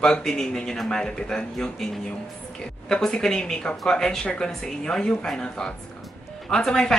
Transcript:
Pag tinignan nyo na malapitan yung inyong skin. Tapusin ko na yung makeup ko and share ko na sa inyo yung final thoughts ko. On to my final